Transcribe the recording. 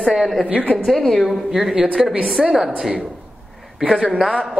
Saying, if you continue, it's going to be sin unto you because you're not